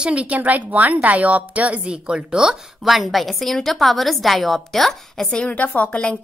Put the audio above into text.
We can write 1 diopter is equal to 1 by SI unit of power is diopter, SI unit of focal length.